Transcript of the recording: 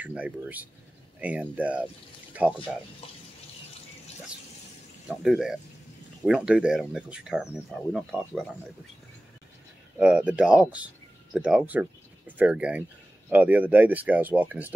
Your neighbors and talk about them. Don't do that. We don't do that on Nichols Retirement Empire. We don't talk about our neighbors. The dogs are fair game. The other day, this guy was walking his